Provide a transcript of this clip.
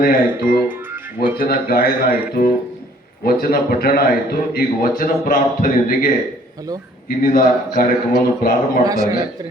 ಆಯಿತು, ವಚನ ಗಾಯನ ಆಯಿತು, ವಚನ ಪಠಣ ಆಯಿತು. ಈಗ ವಚನ ಪ್ರಾರ್ಥನೆಯೊಂದಿಗೆ ಇಂದಿನ ಕಾರ್ಯಕ್ರಮವನ್ನು ಪ್ರಾರಂಭ ಮಾಡ್ತಾರೆ.